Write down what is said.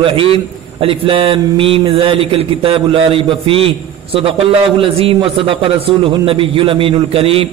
রহিম। আলিফ লাম মিম যালিকাল কিতাবু লা রাইবা ফীহ। সাদাকাল্লাহুল আযীম ওয়া সাদাকা রাসূলুহুন নাবিয়্যুল আমিনুল কারীম।